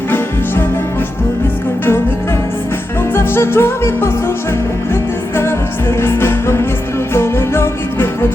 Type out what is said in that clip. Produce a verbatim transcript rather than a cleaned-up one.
I siedem ośmiu nieskończony kres. On zawsze człowiek boso rzekł, ukryty znaleźć sens. Mam niestrudzone nogi, dwie choć.